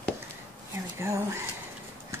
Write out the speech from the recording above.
Here we go.